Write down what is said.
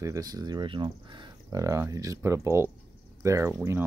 This is the original, but you just put a bolt there,